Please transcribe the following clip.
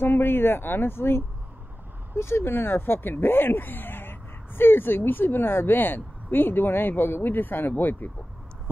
Somebody that, honestly, we sleeping in our fucking van. Seriously, we sleeping in our van. We ain't doing any fucking, we just trying to avoid people.